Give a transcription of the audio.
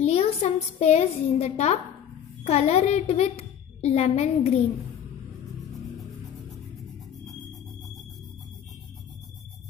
Leave some space in the top. Color it with lemon green.